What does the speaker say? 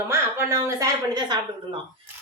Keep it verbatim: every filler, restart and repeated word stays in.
அப்போ நாங்கள் ஷேர் பண்ணி தான் சாப்பிட்டுக்கிட்டு இருந்தோம்.